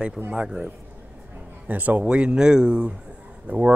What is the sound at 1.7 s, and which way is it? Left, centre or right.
Speech, right.